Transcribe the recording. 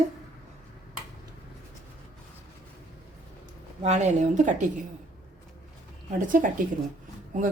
வாழை இலையை வந்து கட்டிக்குவோம், மடித்து கட்டிக்கிடுவோம். உங்கள்.